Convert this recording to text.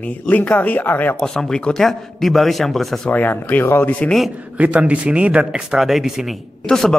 Lingkari area kosong berikutnya di baris yang bersesuaian. Reroll di sini, return di sini, dan extra die di sini. Itu sebab.